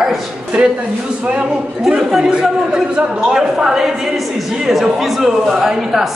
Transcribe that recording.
Treta News vai à loucura. Treta News vai à loucura. Treta News adora. Eu falei dele esses dias, eu fiz a imitação.